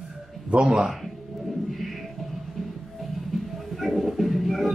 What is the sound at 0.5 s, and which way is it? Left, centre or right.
Speech, centre.